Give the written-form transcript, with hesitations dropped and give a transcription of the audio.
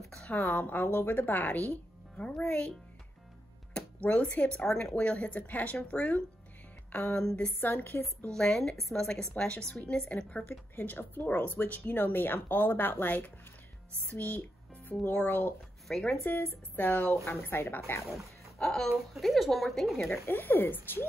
Calm all over the body. All right. Rose hips, argan oil, hits of passion fruit. The Sunkissed blend smells like a splash of sweetness and a perfect pinch of florals, which, you know me, I'm all about like sweet floral fragrances. So I'm excited about that one. Uh-oh, I think there's one more thing in here. There is.